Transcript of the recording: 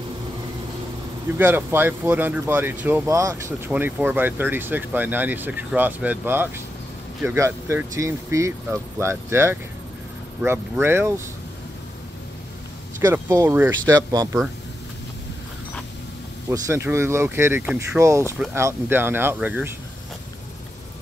You've got a 5-foot underbody toolbox, a 24 by 36 by 96 crossbed box. You've got 13 feet of flat deck, rub rails. It's got a full rear step bumper with centrally located controls for out and down outriggers.